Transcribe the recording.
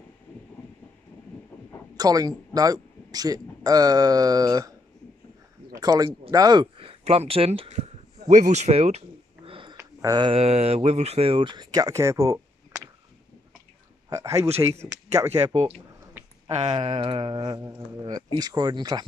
No, shit, no, Plumpton, Wivelsfield, Gatwick Airport, Haywards Heath, Gatwick Airport, East Croydon, Clapham.